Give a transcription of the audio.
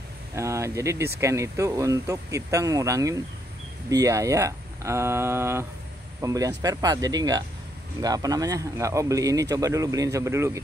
Jadi di scan itu untuk kita ngurangin biaya pembelian spare part. Jadi nggak apa namanya, nggak oh beli ini coba dulu, beli ini coba dulu gitu.